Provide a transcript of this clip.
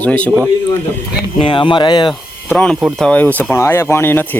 જોઈ શકો. ને અમારે અહીંયા 3 ફૂટ થવા આવ્યું છે, પણ આયા પાણી નથી.